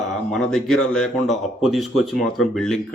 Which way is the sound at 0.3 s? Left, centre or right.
Centre.